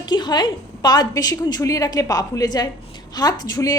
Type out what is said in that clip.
কি হয়, পা বেশিক্ষণ ঝুলিয়ে রাখলে পা ফুলে যায়, হাত ঝুলিয়ে।